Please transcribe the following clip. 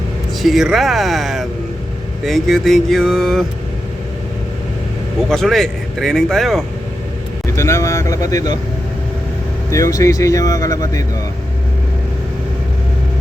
Si Iran. Thank you, thank you. Bukas uli, training tayo. Ito na mga kalapatid, oh. Ito yung singsing niya mga kalapatid, oh.